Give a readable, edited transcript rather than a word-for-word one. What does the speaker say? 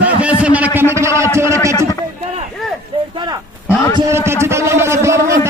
దయచేసి మన కమిటీ వాళ్ళ ఆ చివర ఖచ్చితంగా మన గవర్నమెంట్.